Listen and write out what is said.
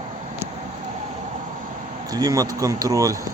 Клімат-контроль.